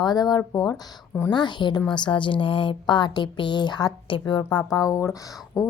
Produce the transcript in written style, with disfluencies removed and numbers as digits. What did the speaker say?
খাওয়া দাওয়ার পর ওনা হেড মাসাজ নেয়, পা টেপে, হাত টেপে ওর পাপা ওর। ও।